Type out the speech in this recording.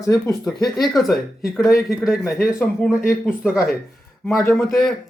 हे पुस्तक हे एकच आहे, इकडे एक इकडे एक नाही, हे संपूर्ण एक पुस्तक आहे. माझ्या मते.